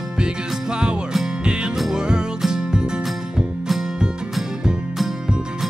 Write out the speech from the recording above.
Biggest power in the world.